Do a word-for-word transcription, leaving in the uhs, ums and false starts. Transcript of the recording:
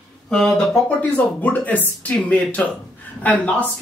Uh, the properties of good estimator, and lastly.